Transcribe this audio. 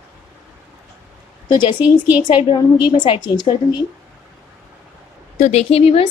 तो जैसे ही इसकी एक साइड ब्राउन होगी मैं साइड चेंज कर दूंगी। तो देखें व्यूअर्स,